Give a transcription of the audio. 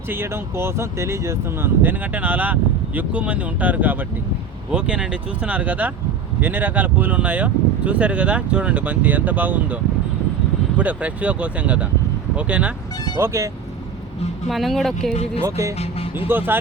చేయడం కోసం తెలియజేస్తున్నాను, ఎందుకంటే నాలా ఎక్కువ మంది ఉంటారు కాబట్టి. ఓకేనండి, చూస్తున్నారు కదా ఎన్ని రకాల పూలు ఉన్నాయో చూశారు కదా. చూడండి బంతి ఎంత బాగుందో, ఇప్పుడే ఫ్రెష్గా కోసాం కదా. ఓకేనా? ఓకే, మనం కూడా ఒక కేజీ ఓకే, ఇంకోసారి.